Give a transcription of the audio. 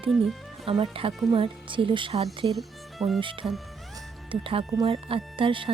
দিনই আমার ঠাকুমার ছিল শ্রাদ্ধের অনুষ্ঠান। তো ঠাকুমার আত্মার।